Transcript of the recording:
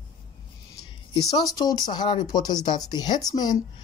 A source told Sahara Reporters that the herdsmen